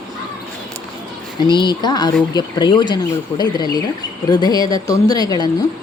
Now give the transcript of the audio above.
ಅನೇಕ ಆರೋಗ್ಯ ಪ್ರಯೋಜನಗಳು ಕೂಡ ಇದರಲ್ಲಿದೆ. ಹೃದಯದ ತೊಂದರೆಗಳನ್ನು.